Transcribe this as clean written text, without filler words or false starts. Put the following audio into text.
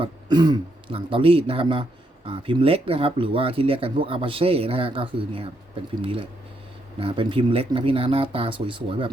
หลังเตารีดนะครับเนาะพิมพ์เล็กนะครับ หรือว่าที่เรียกกันพวกอาปาเช่นะฮะก็คือเนี่ยครับเป็นพิมพ์นี้เลย นะเป็นพิมพ์เล็กนะพี่นะหน้าตาสวยๆแบบ